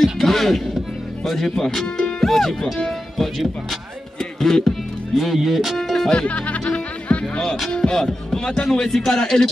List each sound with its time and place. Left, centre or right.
0.0 s speech: centre
4.2 s music: centre
5.1 s speech: centre
5.8 s music: centre
6.1 s music: left
8.6 s a man's voice: centre